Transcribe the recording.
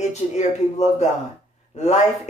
Itching ear, people of God. Life.